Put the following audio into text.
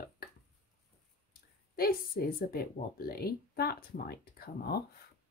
This is a bit wobbly. That might come off.